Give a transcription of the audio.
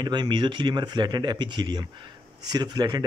By mesothelium और flattened epithelium, सिर्फ flattened.